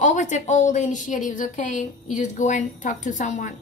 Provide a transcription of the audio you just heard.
Always take all the initiatives, okay? You just go and talk to someone.